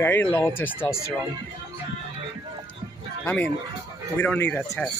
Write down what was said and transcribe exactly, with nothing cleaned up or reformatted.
Very low testosterone. I mean, we don't need a test.